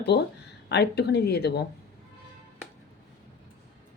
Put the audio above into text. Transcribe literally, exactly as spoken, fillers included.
আর একটুখানি দিয়ে দেবো।